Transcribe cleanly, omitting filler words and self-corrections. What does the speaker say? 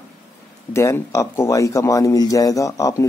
Then आपको y का मान मिल जाएगा। आपने।